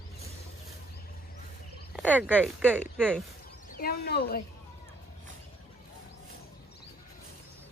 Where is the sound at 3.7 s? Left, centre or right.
Left.